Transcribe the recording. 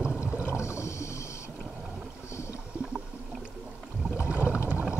(no speech)